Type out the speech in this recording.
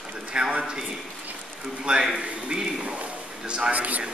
Of the talented team who played a leading role in designing and